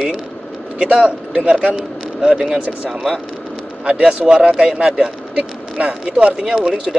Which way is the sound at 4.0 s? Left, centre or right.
Centre.